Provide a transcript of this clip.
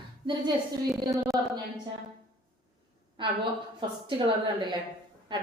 ഇതിന് ജസ്റ്റ് വീതി ഒന്ന് പറഞ്ഞു വെച്ചാൽ. അപ്പോൾ ഫസ്റ്റ് കളർ കണ്ടില്ലേ?